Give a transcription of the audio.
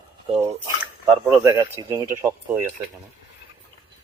তো তারপরেও দেখাচ্ছি, জমিটা শক্ত হয়ে আছে এখনো।